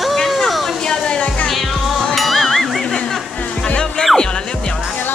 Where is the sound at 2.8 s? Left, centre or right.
Centre.